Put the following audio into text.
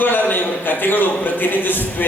ಇವರ ಕಥೆಗಳು ಪ್ರತಿನಿಧಿಸುತ್ತವೆ.